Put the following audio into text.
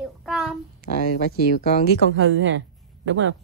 Con. Ừ, bà chiều con với con hư ha, đúng không?